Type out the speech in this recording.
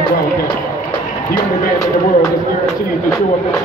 The only man in the world is guaranteed to show up.